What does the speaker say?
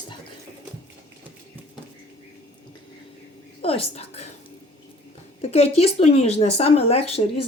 Так. Ось так. Таке тісто ніжне, саме легше різати.